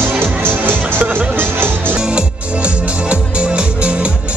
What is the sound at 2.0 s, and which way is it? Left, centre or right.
Music, right.